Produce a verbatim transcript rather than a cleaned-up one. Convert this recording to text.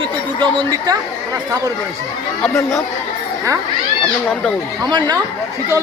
দুর্গা মন্দিরটা আমরা স্থাপন করেছি। আপনার নাম? হ্যাঁ, আপনার নামটা বলুন। আমার নাম শীতল।